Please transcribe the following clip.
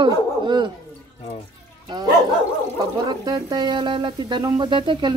Oh. Paborito tayo lala ti danum mo dati.